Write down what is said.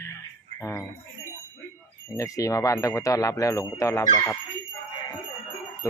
FC มาบ้านต้องไปต้อนรับแล้วหลงไปต้อนรับแล้วครับ